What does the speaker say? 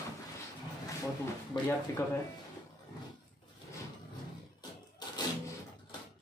बहुत बढ़िया पिकअप है।